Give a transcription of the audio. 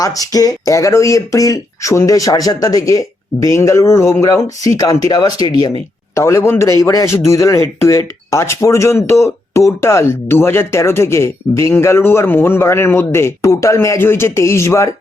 আজকে 11ই এপ্রিল সন্ধ্যে 7:30 থেকে বেঙ্গালুরুর হোম গ্রাউন্ড শ্রী কান্তিরাভা স্টেডিয়ামে। তাহলে বন্ধুরা, এইবারে আসি দুই দলের head to head. আজ পর্যন্ত টোটাল 2013 থেকে বেঙ্গালুরু আর মোহনবাগানের মধ্যে টোটাল ম্যাচ হয়েছে 23 বার।